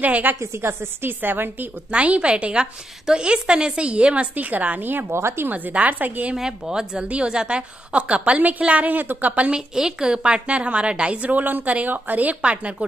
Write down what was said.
रहेगा, किसी का 60 70 उतना ही बैठेगा। तो इस तरह से ये मस्ती करानी है। बहुत ही मजेदार सा गेम है, बहुत जल्दी हो जाता है। और कपल में खिला रहे हैं तो कपल में एक पार्टनर हमारा dies roll on करेगा और एक पार्टनर को।